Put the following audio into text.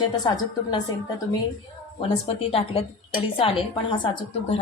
तर साजूक तूप नसेल तर तुम्ही वनस्पती टाकलं तरी चालेल, पण हा साजूक तूप घरात.